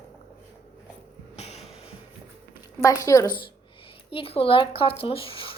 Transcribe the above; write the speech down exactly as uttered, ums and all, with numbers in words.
Başlıyoruz. İlk olarak kartımız.